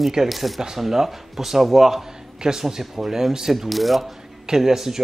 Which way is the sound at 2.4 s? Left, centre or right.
Right.